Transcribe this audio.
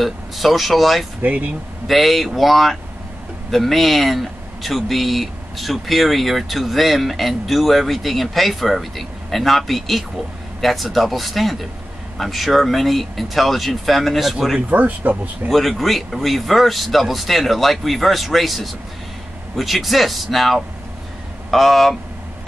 Social life. Dating. They want the man to be superior to them and do everything and pay for everything and not be equal. That's a double standard. I'm sure many intelligent feminists That's a reverse double standard. Would agree. Reverse double standard, like reverse racism, which exists. Now,